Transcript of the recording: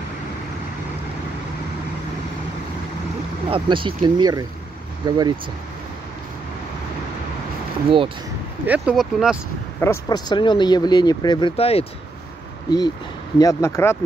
Относительно меры, говорится. Вот. Это вот у нас распространенное явление приобретает и неоднократно.